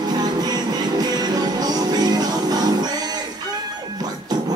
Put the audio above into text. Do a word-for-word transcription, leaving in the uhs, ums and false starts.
갈게 네게로 moving on my way.